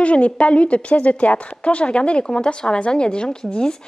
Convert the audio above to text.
Je n'ai pas lu de pièce de théâtre. Quand j'ai regardé les commentaires sur Amazon, il y a des gens qui disent